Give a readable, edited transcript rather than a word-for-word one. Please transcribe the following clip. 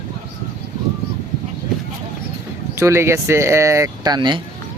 চলে গেছে এক টানে।